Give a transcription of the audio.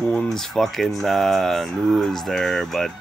Coons fucking news there, but.